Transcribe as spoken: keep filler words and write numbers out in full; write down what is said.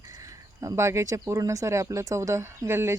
बागेच्या पूर्ण सऱ्या आपल्या चौदा गल्ले.